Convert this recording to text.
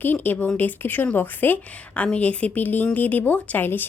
এবং ডেসক্রিপশন বক্সে আমি রেসিপি লিঙ্ক দিয়ে দিব, চাইলে।